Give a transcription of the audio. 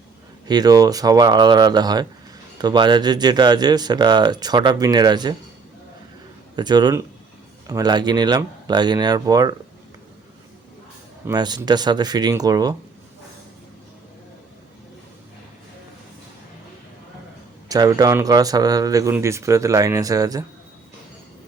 Hero সবার আলাদা আলাদা হয়। তো বাজাজের যেটা আছে সেটা 6টা পিনের আছে। তো চলুন আমি লাগিয়ে নিলাম। লাগিয়ে নেওয়ার পর মেশিনটার সাথে ফিটিং করব। চাবিটা অন করার সাথে সাথে দেখুন ডিসপ্লেতে লাইন এসে গেছে।